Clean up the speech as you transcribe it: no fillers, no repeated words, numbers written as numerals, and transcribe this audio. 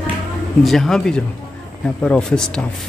जहाँ भी जाओ यहाँ पर ऑफिस स्टाफ।